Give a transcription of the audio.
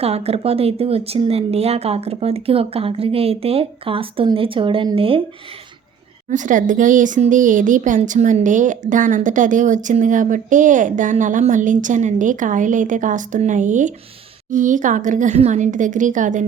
కాకరపాదు అయితే వచ్చిందండి. ఆ కాకరపాదుకి ఒక కాకరకాయ అయితే కాస్తుంది చూడండి. శ్రద్ధగా వేసింది ఏది పెంచమండి, దానంతట అదే వచ్చింది కాబట్టి దాన్ని అలా మళ్ళించానండి. కాయలు అయితే కాస్తున్నాయి. ఈ కాకరకాయలు మన ఇంటి దగ్గర కాదండి.